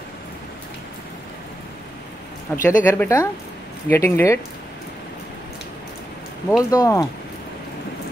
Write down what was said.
अब चले घर बेटा, गेटिंग लेट बोल तो।